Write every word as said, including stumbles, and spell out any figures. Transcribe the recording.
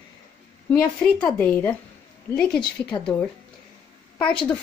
Minha fritadeira, liquidificador, parte do